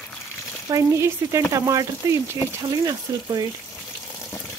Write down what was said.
وۄنۍ نی أسۍ ییٚتٮ۪ن ٹماٹر تہٕ یِم چھِ أسۍ چھَلٕنۍ اَصٕل پٲٹھۍ۔